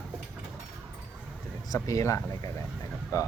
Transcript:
จะเรียกสัพเพเหระอะไรก็ได้นะครับ ก็